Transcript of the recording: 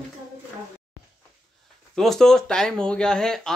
दोस्तों टाइम हो गया है।